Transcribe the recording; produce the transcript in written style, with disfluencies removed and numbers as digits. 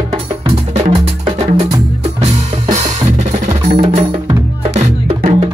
(no speech)